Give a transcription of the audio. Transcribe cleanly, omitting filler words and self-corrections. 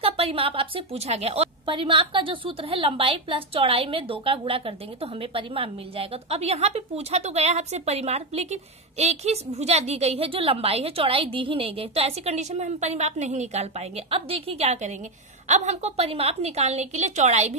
का परिमाप आपसे पूछा गया और परिमाप का जो सूत्र है लंबाई प्लस चौड़ाई में 2 का गुणा कर देंगे तो हमें परिमाप मिल जाएगा। तो अब यहाँ पे पूछा तो गया आपसे परिमाप, लेकिन एक ही भुजा दी गई है जो लंबाई है, चौड़ाई दी ही नहीं गई, तो ऐसी कंडीशन में हम परिमाप नहीं निकाल पाएंगे। अब देखिए क्या करेंगे, अब हमको परिमाप निकालने के लिए चौड़ाई भी